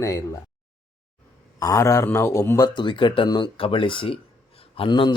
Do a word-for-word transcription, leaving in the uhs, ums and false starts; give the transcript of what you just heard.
ಇಲ್ಲ. ಆರ್ ಆರ್ನ ಒಂಬತ್ತು ವಿಕೆಟನ್ನು ಕಬಳಿಸಿ ಹನ್ನೊಂದು.